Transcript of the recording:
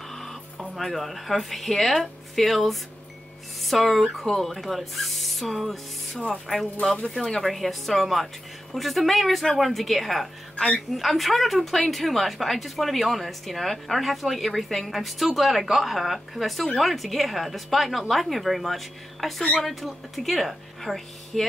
Oh my god, her hair feels so cool. Oh my god, it's so soft. I love the feeling of her hair so much, which is the main reason I wanted to get her. I'm trying not to complain too much, but I just want to be honest, you know? I don't have to like everything. I'm still glad I got her, because I still wanted to get her. Despite not liking her very much, I still wanted to get her. Her hair